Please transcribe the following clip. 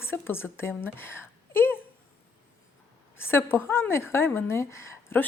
Все позитивне. І все погане, хай вони.